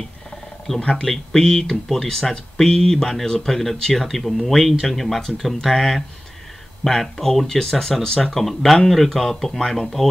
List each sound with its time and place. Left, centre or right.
0.7 s speech: left
1.0 s speech: centre